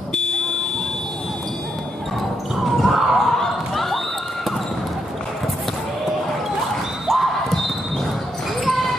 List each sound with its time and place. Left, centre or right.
0.1 s buzzer: left
2.6 s basketball bounce: centre
3.3 s a sound: centre
7.1 s horse: centre